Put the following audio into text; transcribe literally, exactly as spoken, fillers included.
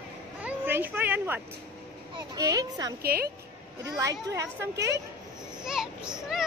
French fry and what? Cake, some cake? Would you like to have some cake?